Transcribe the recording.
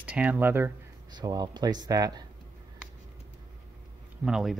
Tan leather, so I'll place that. I'm going to leave